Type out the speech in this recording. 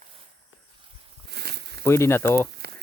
Pwede na to.